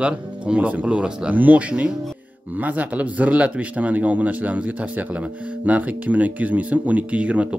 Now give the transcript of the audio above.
Qo'ng'iroq qilaverasizlar. Мощный, maza qilib zirlatib eshitaman degan obunachilarimizga tavsiya qilaman. Narxi 2 200 000 so'm, 12 29.